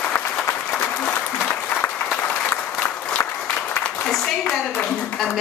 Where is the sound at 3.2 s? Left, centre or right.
Left.